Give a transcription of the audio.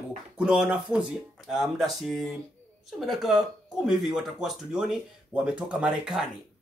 Kuna wanafunzi muda si sema dakika 10 hivi watakuwa studioni, wametoka Marekani.